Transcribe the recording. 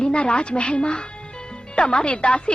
દિલ્હીના રાજમહેલમાં તમારી દાસી.